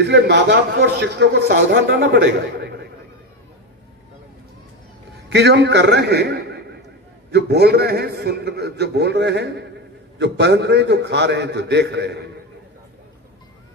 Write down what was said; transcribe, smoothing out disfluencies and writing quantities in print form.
इसलिए माँ बाप को और शिक्षकों को सावधान रहना पड़ेगा कि जो हम कर रहे हैं, जो बोल रहे हैं, जो बोल रहे हैं, जो पहन रहे हैं, जो खा रहे हैं, जो देख रहे हैं।